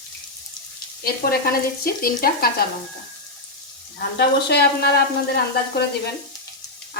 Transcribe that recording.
এরপর এখানে দিচ্ছি 3টা কাঁচা লঙ্কা। ঝালটা অবশ্যই আপনারা আপনাদের আন্দাজ করে দিবেন।